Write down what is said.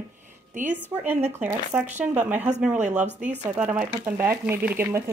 These were in the clearance section, but my husband really loves these, so I thought I might put them back, maybe to give them with